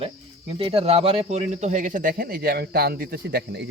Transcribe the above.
কিন্তু এটা রাবারে পরিণত হয়ে গেছে। দেখেন এই যে আমি টান দিতেছি, দেখেন এই।